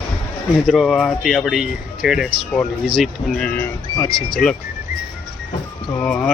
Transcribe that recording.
મિત્રો, આ હતી આપણી ટ્રેડ એક્સપોની વિઝિટ અને આછી ઝલક. તો.